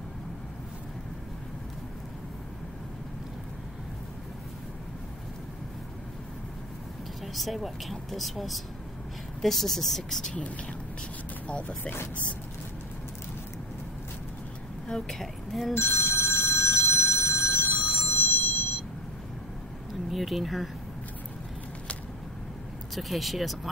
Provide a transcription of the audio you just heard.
Did I say what count this was? This is a 16 count, all the things. Okay, then I'm muting her. It's okay, she doesn't want.